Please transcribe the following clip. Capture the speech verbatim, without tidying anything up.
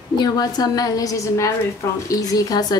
Yo, what's up, man? This is Mary from Easy Casa.